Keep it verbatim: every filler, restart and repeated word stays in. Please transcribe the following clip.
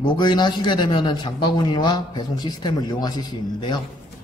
로그인 하시게 되면은 장바구니와 배송 시스템을 이용하실 수 있는데요.